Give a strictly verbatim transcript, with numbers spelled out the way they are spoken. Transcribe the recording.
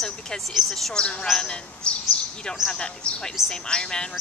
So because it's a shorter run and you don't have that quite the same Ironman.